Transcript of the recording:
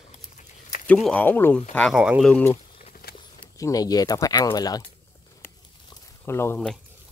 Chúng ổ luôn, tha hồ ăn lương luôn. Chuyến này về tao phải ăn mày lợi. Có lôi không đây?